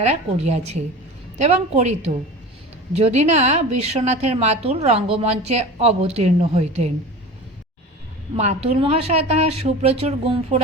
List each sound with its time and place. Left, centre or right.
0.0 s a woman's voice: right
8.4 s a woman's voice: right